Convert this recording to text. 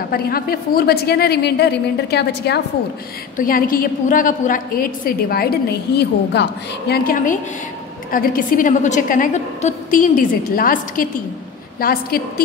पर यहाँ पे 4 बच गया ना रिमाइंडर, रिमाइंडर क्या बच गया 4, तो यानी कि ये पूरा का पूरा 8 से डिवाइड नहीं होगा। यानी कि हमें अगर किसी भी नंबर को चेक करना है तो 3 डिजिट, लास्ट के तीन।